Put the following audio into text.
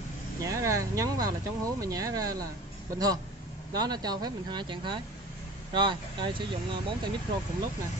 Nhả ra, nhấn vào là chống hú mà nhả ra là bình thường. Đó, nó cho phép mình hai trạng thái. Rồi, đây sử dụng 4 tay micro cùng lúc nè.